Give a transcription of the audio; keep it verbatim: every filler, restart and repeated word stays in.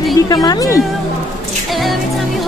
Ready ka, Mami?